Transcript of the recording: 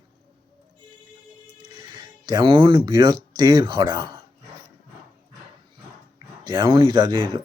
তেমন বীরত্বে ভরা, তেমনই তাদের।